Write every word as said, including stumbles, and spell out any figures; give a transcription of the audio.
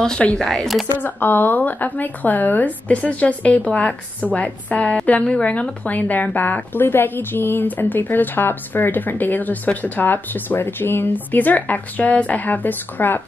I'll show you guys. This is all of my clothes. This is just a black sweat set that I'm gonna be wearing on the plane there and back. Blue baggy jeans and three pairs of tops for different days. I'll just switch the tops, just wear the jeans. These are extras. I have this cropped